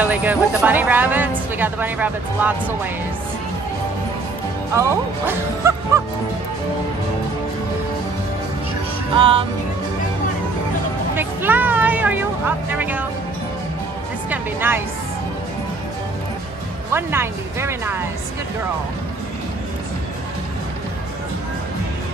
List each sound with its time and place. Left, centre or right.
0.0 s speech: centre
4.7 s speech: centre
9.1 s speech: centre
11.1 s speech: centre
14.3 s speech: centre
16.9 s speech: centre